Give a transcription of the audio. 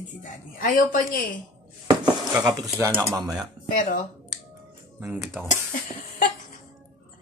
Si Daddy. Ayaw pa niya eh. Kakape kasi sana ako mamaya. Pero, Nanggit ako.